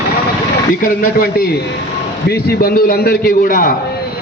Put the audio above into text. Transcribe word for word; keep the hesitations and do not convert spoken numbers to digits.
ఇక్కడ ఉన్నటువంటి బీసీ బంధువులందరికీ కూడా.